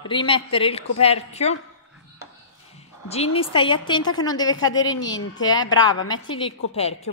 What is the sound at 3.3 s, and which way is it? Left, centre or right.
A woman's voice, centre.